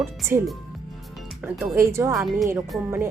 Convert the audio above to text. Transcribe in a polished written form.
ছেলে। তো এই যে আমি এরকম মানে।